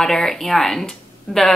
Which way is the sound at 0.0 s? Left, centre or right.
Centre.